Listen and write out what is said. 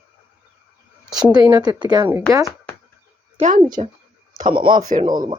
Şimdi inat etti, gelmiyor. Gel. Gelmeyeceğim. Tamam, aferin oğluma.